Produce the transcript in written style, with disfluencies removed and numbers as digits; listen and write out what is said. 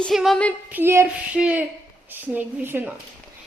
Dzisiaj mamy pierwszy śnieg w Zielonce.